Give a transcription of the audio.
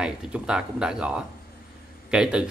Thì chúng ta cũng đã rõ. Kể từ.